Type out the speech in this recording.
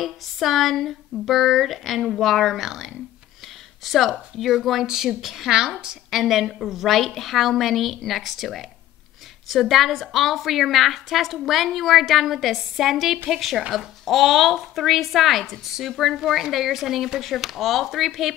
sun, bird, and watermelon. So you're going to count and then write how many next to it. So that is all for your math test. When you are done with this, send a picture of all three sides. It's super important that you're sending a picture of all three papers.